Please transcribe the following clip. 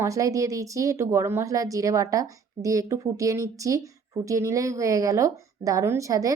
মশলাই দিয়ে দিয়েছি একটু গরম মশলা, জিরে বাটা দিয়ে একটু ফুটিয়ে নিচ্ছি। ফুটিয়ে নিলেই হয়ে গেল দারুণ স্বাদের।